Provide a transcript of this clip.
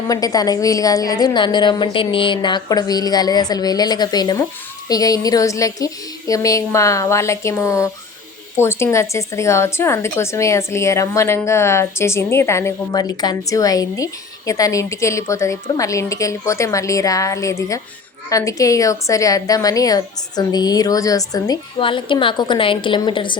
రమ్మంటే తనకు వీలు కాలేదు, నన్ను రమ్మంటే నాకు కూడా వీలు కాలేదు, అసలు వెళ్ళలేకపోయినాము. ఇక ఇన్ని రోజులకి ఇక మేము మా వాళ్ళకేమో పోస్టింగ్ వచ్చేస్తుంది కావచ్చు, అందుకోసమే అసలు ఇక రమ్మనంగా వచ్చేసింది. తనకు మళ్ళీ కన్సీవ్ అయింది, ఇక తను ఇంటికి వెళ్ళిపోతుంది ఇప్పుడు. మళ్ళీ ఇంటికి వెళ్ళిపోతే మళ్ళీ రాలేదు ఇక, అందుకే ఇక ఒకసారి వద్దామని వస్తుంది, ఈ రోజు వస్తుంది. వాళ్ళకి మాకు ఒక 9 కిలోమీటర్స్.